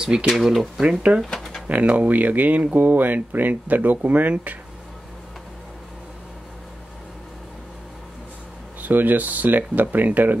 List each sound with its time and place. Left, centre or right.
0.0 s speech: centre
0.3 s speech: centre
1.2 s a sound: centre
1.7 s speech: right
8.8 s speech: right